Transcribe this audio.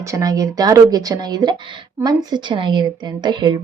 ಚೆನ್ನಾಗಿರುತ್ತೆ. ಆರೋಗ್ಯ ಚೆನ್ನಾಗಿದ್ದರೆ ಮನಸ್ಸು ಚೆನ್ನಾಗಿರುತ್ತೆ ಅಂತ ಹೇಳ್ಬೋದು.